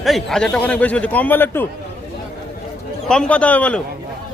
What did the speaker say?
এই 1000 টাকা অনেক বেশি হচ্ছে, কম বলো একটু, কম কত হবে বলো?